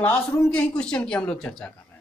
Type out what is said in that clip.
Classroom के ही question की हम लोग चर्चा कर रहे हैं।